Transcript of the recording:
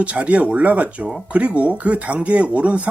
자리에 올라갔죠. 그리고 그 단계에 오른